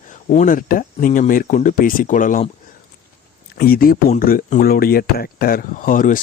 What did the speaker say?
ஓனர்கிட்ட நீங்கள் மேற்கொண்டு பேசிக்கொள்ளலாம். இதே போன்று உங்களுடைய டிராக்டர், ஹார்வெஸ்டர்.